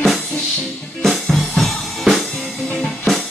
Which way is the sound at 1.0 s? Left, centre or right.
Centre.